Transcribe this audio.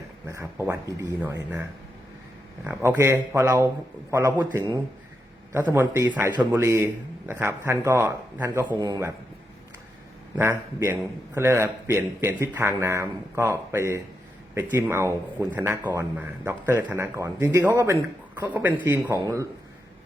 นะครับ ประวัติดีๆหน่อยนะครับโอเค พอเราพูดถึง รัฐมนตรีสายชลบุรีนะครับ ท่านก็คงแบบ นะเบี่ยงเขาเรียกอะไรเปลี่ยนทิศทางน้ำก็ไปจิ้มเอาคุณธนกรมาดรธนกร จริงๆเขาก็เป็นทีมของ